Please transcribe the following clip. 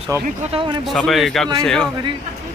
सबै गएको छ हो।